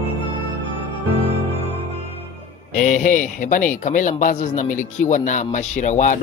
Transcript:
Ehe, bani kamera ambazo zinamilikiwa na Mashirawado.